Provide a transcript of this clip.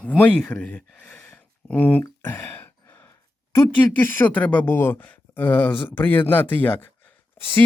В моїх реле. Тут тільки що треба було приєднати як? Всі.